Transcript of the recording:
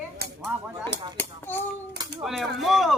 Mo.